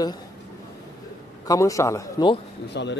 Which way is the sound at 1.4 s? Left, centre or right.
Centre.